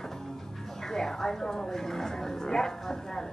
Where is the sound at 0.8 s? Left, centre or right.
Centre.